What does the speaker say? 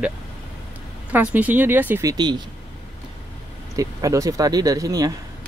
Transmisinya dia CVT. Paddle shift tadi dari sini ya.